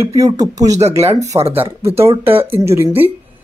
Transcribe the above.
Help you to push the gland further without injuring the